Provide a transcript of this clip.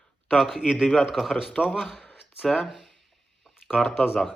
Так, і дев'ятка хрестова — це карта захисту.